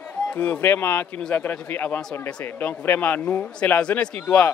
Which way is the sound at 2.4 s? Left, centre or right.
Left.